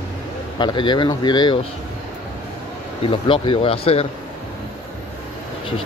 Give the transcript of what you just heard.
Para que lleven los videos y los blogs que yo voy a hacer.